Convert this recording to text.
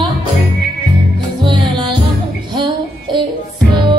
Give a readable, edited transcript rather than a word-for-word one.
'Cause when I love her, it's so.